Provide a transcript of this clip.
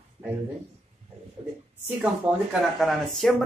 Hydrogen, hydrogen. ꯑꯗꯨꯗꯤ ꯁꯤ ꯀꯝꯄꯥꯎꯟꯁꯦ ꯀꯅꯥ ꯀꯅꯥꯅ ꯁꯦꯝꯕ?